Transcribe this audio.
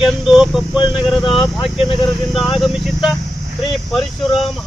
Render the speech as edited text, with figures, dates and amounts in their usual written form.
ಎಂದು ಕೊಪ್ಪಳ ನಗರದ ಭಾಗ್ಯನಗರದಿಂದ ಆಗಮಿಸಿದ್ದ ಶ್ರೀ ಪರಶುರಾಮ್.